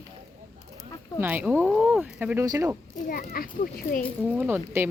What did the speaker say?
ไหนโอ้ไปดูสิลูก Is an apple tree. โอ้หล่นเต็ม.